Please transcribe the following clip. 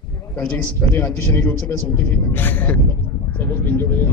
Každý natěšený, že třeba soutěžit, tak já vrátím slovo Zbyňovi.